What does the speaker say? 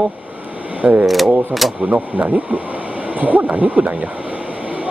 大阪府の何区？ここ何区なんや。